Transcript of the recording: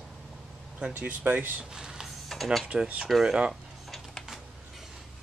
Plenty of space, enough to screw it up.